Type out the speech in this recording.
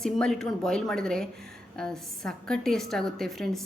ಸಿಮ್ಮಲ್ಲಿ ಇಟ್ಕೊಂಡು ಬಾಯ್ಲ್ ಮಾಡಿದರೆ ಸಖತ್ ಟೇಸ್ಟ್ ಆಗುತ್ತೆ ಫ್ರೆಂಡ್ಸ್.